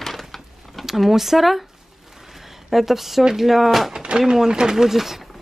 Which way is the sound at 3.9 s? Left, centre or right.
Right.